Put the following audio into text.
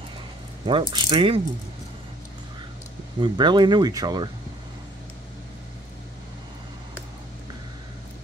What up, Steam? We barely knew each other.